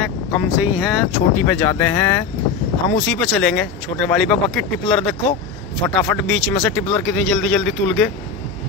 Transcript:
कम से ही हैं, छोटी पे ज़्यादा हैं। हम उसी पे चलेंगे, छोटे वाली पे। बाकी टिपलर देखो फटाफट बीच में से टिपलर कितनी जल्दी जल्दी तुल गए।